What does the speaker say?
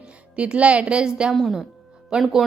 तिथला ॲड्रेस द्या म्हणून. पण.